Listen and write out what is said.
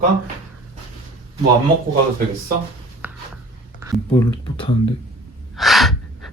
뭐 안 먹고 가도 되겠어? 뭘 못하는데?